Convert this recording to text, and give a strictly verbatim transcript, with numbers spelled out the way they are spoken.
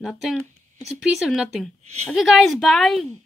Nothing. It's a piece of nothing. Okay, guys, bye.